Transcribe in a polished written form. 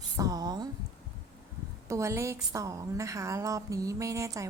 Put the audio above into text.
2 ตัวเลข 2 นะคะ รอบนี้ไม่แน่ใจ